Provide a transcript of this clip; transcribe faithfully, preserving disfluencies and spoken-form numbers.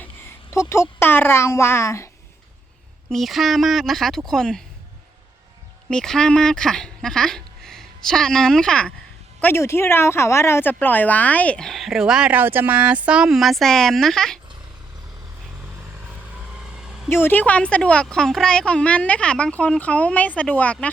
ทุกๆตารางวา มีค่ามากนะคะ ทุกคน มีค่ามากค่ะนะคะ ฉะนั้นค่ะ ก็อยู่ที่เราค่ะว่าเราจะปล่อยไว้ หรือว่าเราจะมาซ่อมมาแซมนะคะ อยู่ที่ความสะดวกของใครของมันด้วยค่ะ บางคนเขาไม่สะดวกนะคะ